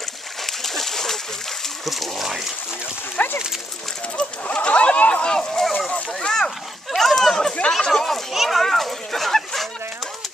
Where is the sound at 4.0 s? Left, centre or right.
Left.